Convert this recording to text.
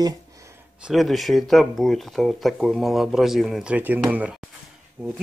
Следующий этап будет это вот такой малоабразивный третий номер. Вот.